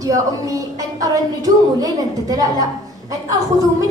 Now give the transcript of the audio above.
يا أمي أن أرى النجوم ليلا تتلألأ، أن آخذ من.